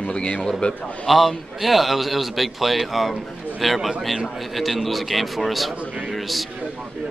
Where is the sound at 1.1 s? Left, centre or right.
Centre.